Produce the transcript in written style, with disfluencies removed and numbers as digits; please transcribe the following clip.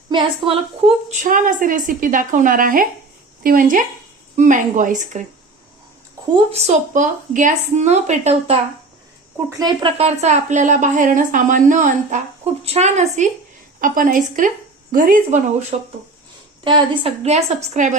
मी आज तुम्हाला खूप छान अशी रेसिपी दाखवणार आहे, ती म्हणजे mango ice cream. खूप सोपं, गॅस न पेटवता, कुठल्याही प्रकारचा आपल्याला बाहेरनं सामान न आणता खूप छान अशी आपण आईस्क्रीम घरीच बनवू शकतो. त्याआधी सगळ्या सबस्क्रायबर.